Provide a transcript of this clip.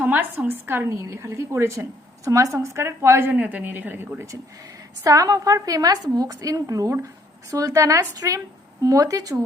সমাজ সংস্কার নিয়ে লেখালেখি করেছেন, সমাজ সংস্কারের প্রয়োজনীয়তা নিয়ে লেখালেখি করেছেন। Some of her famous books include Sultana's Dream, Motichoor.